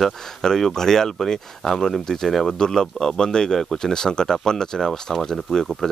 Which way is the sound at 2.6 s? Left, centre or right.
Centre.